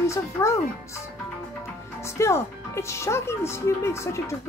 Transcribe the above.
Of roads. Still, it's shocking to see you make such a